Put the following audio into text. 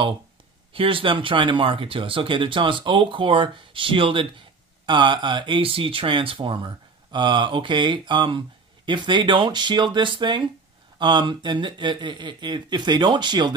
Here's them trying to market to us. Okay, they're telling us OCore shielded AC transformer. Okay, if they don't shield this thing, and if they don't shield